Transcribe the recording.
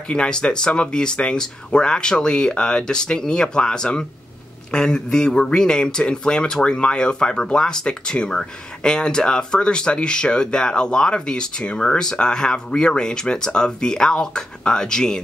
Recognized that some of these things were actually a distinct neoplasm, and they were renamed to inflammatory myofibroblastic tumor. And further studies showed that a lot of these tumors have rearrangements of the ALK gene.